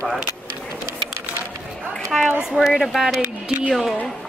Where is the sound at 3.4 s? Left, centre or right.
Right.